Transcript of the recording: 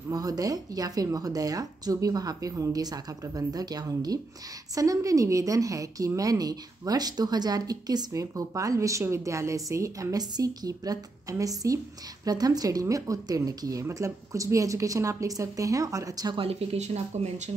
महोदय या फिर महोदया, जो भी वहाँ पे होंगे, शाखा प्रबंधक या होंगी, सनम्र निवेदन है कि मैंने वर्ष 2021 में भोपाल विश्वविद्यालय से एमएससी प्रथम श्रेणी में उत्तीर्ण किए। मतलब कुछ भी एजुकेशन आप लिख सकते हैं और अच्छा क्वालिफिकेशन आपको मेंशन।